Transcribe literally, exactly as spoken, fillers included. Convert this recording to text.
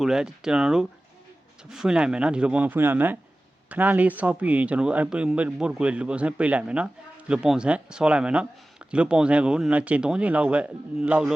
ကိုလည်းကျွန်တော်တို့ဖွင့်လိုက်မယ်နော်ဒီလိုပုံစံဖွင့်လိုက်မယ်ခဏလေးစောက်ပြီးရင်ကျွန်တော်တို့အဲ bot ကိုလည်းဒီလိုပုံစံပိတ်လိုက်မယ်နော်ဒီလိုပုံစံဆော့လိုက်မယ်နော်ဒီလိုပုံစံကိုနှစ်ကြိမ်သုံးကြိမ်လောက်ပဲလောက်။